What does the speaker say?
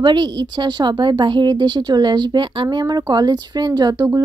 সবারই ইচ্ছা সবাই বাহিরের দেশে চলে আসবে। আমি আমার কলেজ ফ্রেন্ড যতগুলো